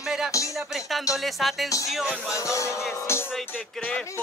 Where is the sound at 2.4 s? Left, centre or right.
Left.